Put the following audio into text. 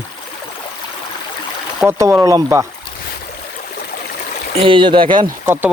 কত বড় লম্বা, এই যে দেখেন কত।